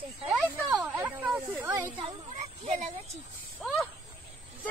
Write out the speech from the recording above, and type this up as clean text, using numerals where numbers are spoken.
এই তো আরেকটা আছে। ওই এটা খেলে গেছি। ও।